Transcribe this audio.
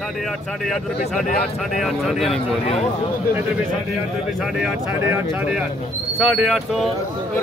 8.5, 8.5 रुपये, 8.5, 8.5, 8.5, इधर भी 8.5 रुपये, 8.5, 8.5, 8.5, 850।